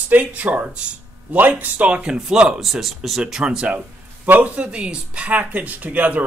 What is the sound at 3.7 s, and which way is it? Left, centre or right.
Speech, right.